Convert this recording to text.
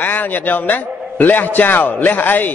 អាលញាតិញោមណាលះចោលលះអី។